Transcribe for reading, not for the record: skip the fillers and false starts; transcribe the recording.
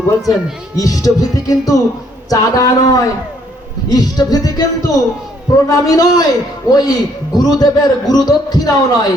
বলছেন ইষ্টভৃতি কিন্তু চাঁদা নয়, ইষ্টভৃতি কিন্তু প্রণামী নয়, ওই গুরুদেবের গুরুদক্ষিণাও নয়।